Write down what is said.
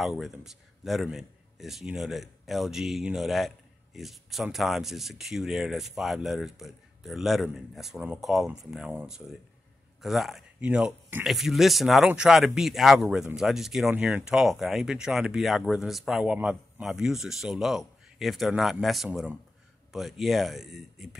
Algorithms. Letterman is, you know, that LG, you know, that is sometimes it's a Q there, that's 5 letters, but they're Letterman. That's what I'm going to call them from now on. So that, because I, you know, if you listen, I don't try to beat algorithms. I just get on here and talk. I ain't been trying to beat algorithms. That's probably why my views are so low, if they're not messing with them. But yeah, it